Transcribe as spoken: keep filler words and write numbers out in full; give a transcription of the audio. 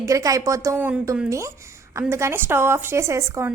దగ్గరికి అయిపోతూ ఉంటుంది. అందుకని స్టవ్ ఆఫ్ చేసేసుకోండి.